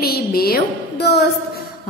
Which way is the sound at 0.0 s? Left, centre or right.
Left.